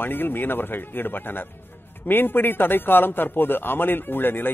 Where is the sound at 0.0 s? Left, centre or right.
Left.